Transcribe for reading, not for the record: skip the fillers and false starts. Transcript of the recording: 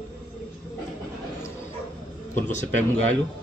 Quando você pega um galho,